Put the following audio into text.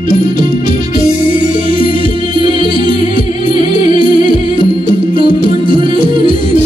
ตกมนต์เขาแล้วหรือ